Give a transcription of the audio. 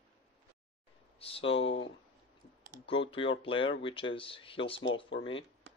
So go to your player, which is Hill Small for me.